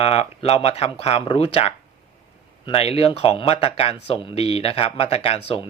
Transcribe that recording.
เรามาทำความรู้จัก ในเรื่องของมาตรการส่งดีนะครับ มาตรการส่ง